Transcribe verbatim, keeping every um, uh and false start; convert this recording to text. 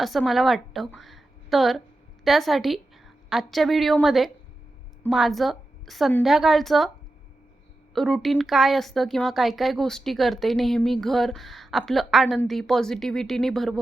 असं मला वाटतं. तर त्यासाठी आजच्या व्हिडिओमध्ये माझं संध्याकाळचं रुटीन काय असतं किंवा काय काय गोष्टी करते, नेहमी घर आपलं आनंदी पॉझिटिव्हिटीने भरभरून.